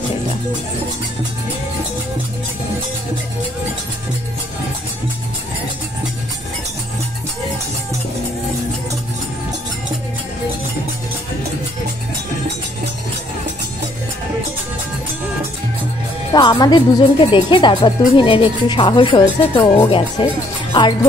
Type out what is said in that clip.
তো আমাদের দুজনকে দেখে তারপর তুহিনের একটু সাহস হয়েছে, তো ও গেছে। আর।